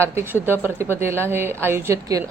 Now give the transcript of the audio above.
कार्तिक शुद्ध प्रतिपदेला हे आयोजित.